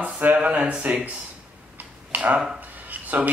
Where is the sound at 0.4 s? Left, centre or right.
Right.